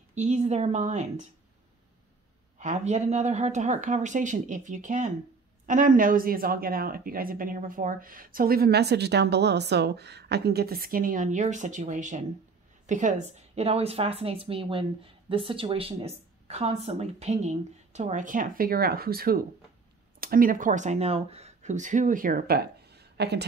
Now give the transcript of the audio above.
Ease their mind. Have yet another heart-to-heart conversation if you can. And I'm nosy as all get out if you guys have been here before. So leave a message down below so I can get the skinny on your situation. Because it always fascinates me when this situation is constantly pinging to where I can't figure out who's who. I mean, of course I know who's who here, but I can tell.